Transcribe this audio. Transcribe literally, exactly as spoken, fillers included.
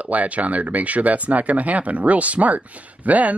Latch on there to make sure that's not gonna happen. Real smart. Then